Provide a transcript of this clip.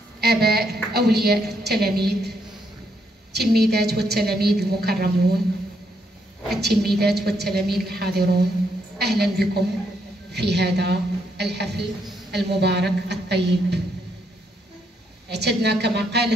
آباء أولياء التلاميذ، التلميذات والتلاميذ المكرمون، التلميذات والتلاميذ الحاضرون، أهلا بكم في هذا الحفل المبارك الطيب. اعتدنا كما قال.